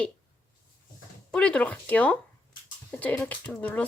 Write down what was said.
뿌리도록 할게요. 살짝 이렇게 좀 눌러서.